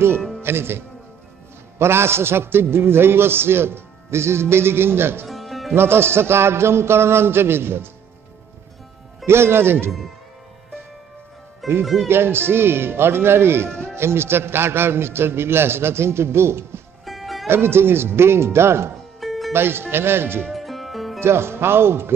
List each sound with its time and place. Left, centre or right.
0.4 s a man's voice: right
5.3 s music: centre
5.8 s a man's voice: right
9.2 s speech: right
11.8 s speech: centre
12.1 s a man's voice: right
17.0 s music: centre
17.5 s speech: right
19.1 s music: centre
19.5 s a man's voice: right
20.5 s music: centre
21.2 s speech: right